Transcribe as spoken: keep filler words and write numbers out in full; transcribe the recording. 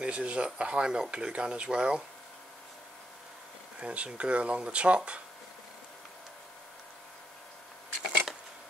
This is a, a high melt glue gun as well, and some glue along the top.